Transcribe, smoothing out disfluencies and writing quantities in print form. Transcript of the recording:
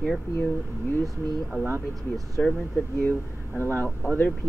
Here for you. Use me. Allow me to be a servant of you, and allow other people.